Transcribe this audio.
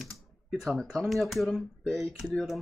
Bir tane tanım yapıyorum. B2 diyorum.